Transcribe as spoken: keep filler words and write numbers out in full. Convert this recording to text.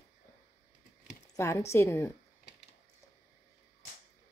ฝานเส้น